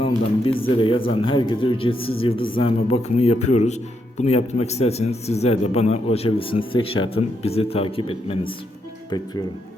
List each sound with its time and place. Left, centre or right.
0.4 s a man's voice: left